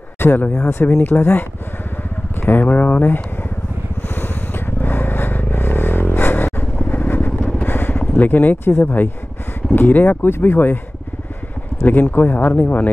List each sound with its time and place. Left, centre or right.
0.2 s speech: left
2.4 s speech: left
4.1 s a sound: left
6.8 s vehicle: left
8.2 s speech: left
11.8 s speech: left